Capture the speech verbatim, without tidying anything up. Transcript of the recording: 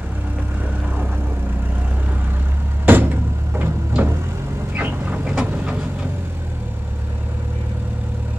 (no speech)